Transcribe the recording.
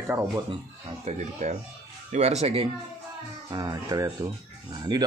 Robot nih. Nah, kita jadi tel. Ini wireless ya, geng. Nah, kita lihat tuh. Nah, ini udah.